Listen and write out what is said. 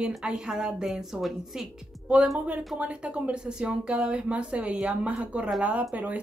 Ahijada de Enzo Vogrincic. Podemos ver cómo en esta conversación cada vez más se veía más acorralada, pero